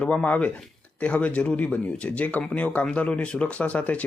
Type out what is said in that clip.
કરવામાં આવે તે હવે જરૂરી બન્યું છે. જે કંપનીઓ કામદારોની સુરક્ષા સાથે.